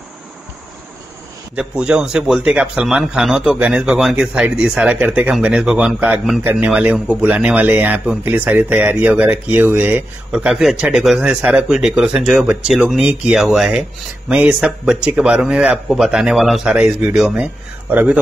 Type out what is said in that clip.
जब पूजा उनसे बोलते कि आप सलमान खान हो तो गणेश भगवान की साइड इशारा करते कि हम गणेश भगवान का आगमन करने वाले, उनको बुलाने वाले हैं, यहाँ पे उनके लिए सारी तैयारियां वगैरह किए हुए हैं और काफी अच्छा डेकोरेशन है। सारा कुछ डेकोरेशन जो है बच्चे लोग ने ही किया हुआ है। मैं ये सब बच्चे के बारे में आपको बताने वाला हूँ सारा इस वीडियो में। और अभी तो।